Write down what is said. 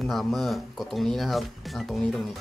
Timer กดตรงนี้นะครับตรงนี้ตรงนี้